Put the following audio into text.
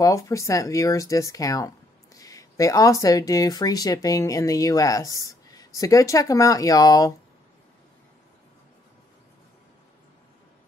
12% viewers discount. They also do free shipping in the U.S. So go check them out, y'all.